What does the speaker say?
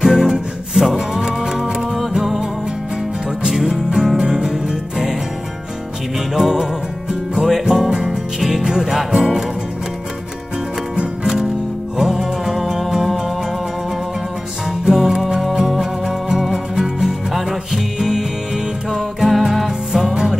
くその途中で君の声を聞くだろう。星よ、あの人が空。